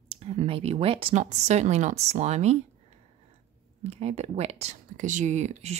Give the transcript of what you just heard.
Maybe wet, certainly not slimy. Okay, but wet, because you